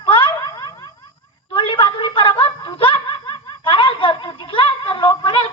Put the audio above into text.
पण तोडली बाजूली पराभव तुझाच, कारण जर तू जिंकला तर लोक म्हणेल.